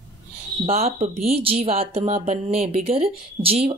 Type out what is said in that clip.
बाप भी जीवात्मा बनने बिगर जीव।